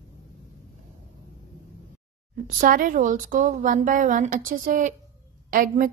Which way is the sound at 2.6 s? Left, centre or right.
Right.